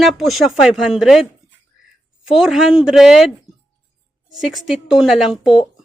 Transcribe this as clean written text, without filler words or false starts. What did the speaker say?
Na po siya 500. 462 na lang po.